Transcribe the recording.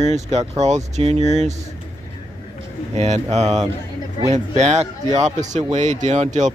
Got Carl's Jr.'s, and went back the opposite way down Del.